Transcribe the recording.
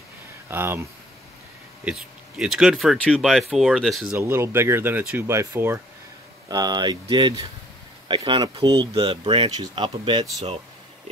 It's good for a 2x4. This is a little bigger than a 2x4. I kind of pulled the branches up a bit, so